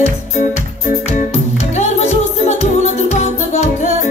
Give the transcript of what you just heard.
Quer mas justa matuna.